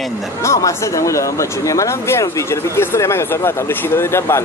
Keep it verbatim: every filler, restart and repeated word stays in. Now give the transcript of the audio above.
No, ma stai tranquillo, non faccio niente, ma non viene un vigile, perché storia mai che sono arrivato all'uscita di Dabbanna.